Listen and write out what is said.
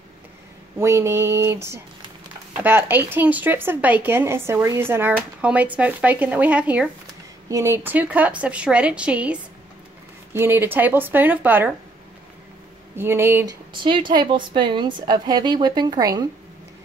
We need about 18 strips of bacon, and so we're using our homemade smoked bacon that we have here. You need 2 cups of shredded cheese. You need a tablespoon of butter. You need 2 tablespoons of heavy whipping cream.